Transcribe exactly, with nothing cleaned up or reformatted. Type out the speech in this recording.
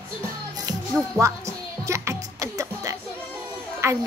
You what? You're adopted. I'm.